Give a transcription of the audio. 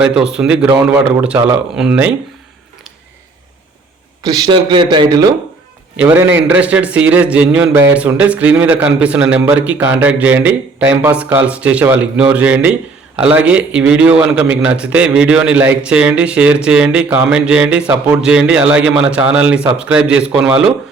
అయితే వస్తుంది. Ground water కూడా చాలా ఉన్నాయి. Crystal clear title. ఎవరైనా interested, serious, genuine buyers ఉంటే స్క్రీన్ మీద కనిపిస్తున్న నెంబర్కి కాంటాక్ట్ చేయండి. టైంపాస్ కాల్స్ చేసే వాళ్ళు ఇగ్నోర్ చేయండి. అలాగే ఈ వీడియో కనుక మీకు నచ్చితే వీడియోని లైక్ చేయండి, షేర్ చేయండి, కామెంట్ చేయండి, సపోర్ట్ చేయండి. అలాగే మన ఛానల్ని సబ్స్క్రైబ్ చేసుకోని వాళ్ళు.